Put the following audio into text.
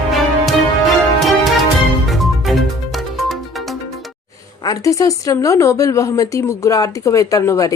అర్థశాస్త్రంలో నోబెల్ బహుమతి ముగ్గురు ఆర్థికవేత్తలను.